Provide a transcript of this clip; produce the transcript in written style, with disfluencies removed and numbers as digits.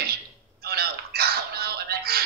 Oh no. Oh no, I'm